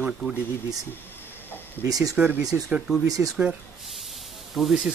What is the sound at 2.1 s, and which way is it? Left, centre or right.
Speech, right.